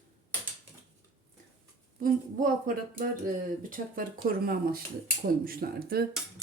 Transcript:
Bu aparatlar bıçakları koruma amaçlı koymuşlardı.